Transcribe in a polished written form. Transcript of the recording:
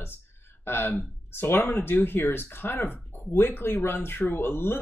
So what I'm going to do here is kind of quickly run through a little